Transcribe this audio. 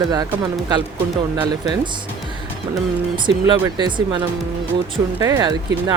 దాకా మనం కలుపుకుంటూ ఉండాలి ఫ్రెండ్స్. మనం సిమ్లో పెట్టేసి మనం కూర్చుంటే అది కింద.